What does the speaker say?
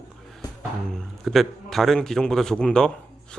그때 다른 기종보다 조금 더.